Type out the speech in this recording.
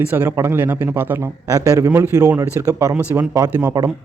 Release ஆகிற படங்கள் என்ன அப்படின்னு பார்த்துடலாம். ஆக்டர் விமல் ஹீரோ நடிச்சிருக்க பரமசிவன் பாத்திமா படம்.